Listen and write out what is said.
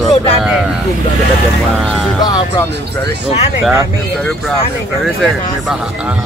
Kurom dada. Meba ha koraa memfɛre. Memfɛre koraa, memfɛre sɛ meba ha.